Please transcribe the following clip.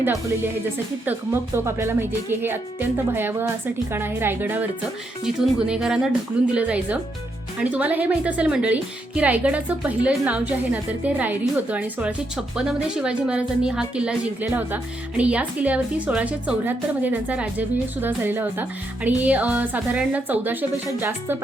दाखवलेली आहे. जसं की टकमक टोक, आपल्याला माहिती आहे की हे अत्यंत भयावह असं ठिकाण आहे रायगडावरचं, जिथून गुन्हेगारांना ढकलून दिलं जायचं. आणि तुम्हाला हे माहीत असेल मंडळी की रायगडाचं पहिलं नाव जे आहे ना, तर ते रायरी होतं आणि 1656मध्ये शिवाजी महाराजांनी हा किल्ला जिंकलेला होता आणि याच किल्ल्यावरती 1674मध्ये त्यांचा राज्याभिषेक सुद्धा झालेला होता आणि साधारण 1400पेक्षा जास्त.